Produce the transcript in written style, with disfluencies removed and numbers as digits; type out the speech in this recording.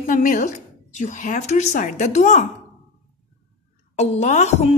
The milk, you have to recite the dua. Allahumma.